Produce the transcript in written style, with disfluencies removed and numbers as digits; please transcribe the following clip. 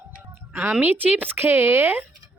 আমি চিপস খেয়ে।